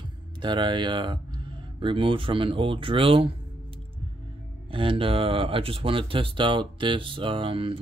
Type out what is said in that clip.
that I removed from an old drill, and I just want to test out this